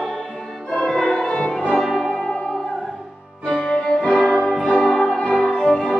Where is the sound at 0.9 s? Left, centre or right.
Centre.